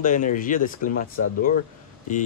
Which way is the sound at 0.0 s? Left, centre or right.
Left.